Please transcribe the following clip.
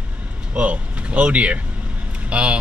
Whoa. Oh dear.